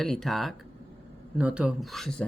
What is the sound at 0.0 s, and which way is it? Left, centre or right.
Speech, centre.